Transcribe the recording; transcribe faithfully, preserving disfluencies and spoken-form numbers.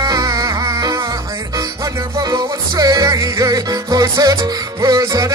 I never go astray. Cause it words.